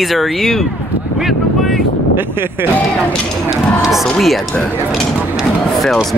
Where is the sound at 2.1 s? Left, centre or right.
Right.